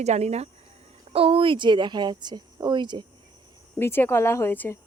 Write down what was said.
জানি না। ওই যে দেখা যাচ্ছে, ওই যে বিছে কলা হয়েছে।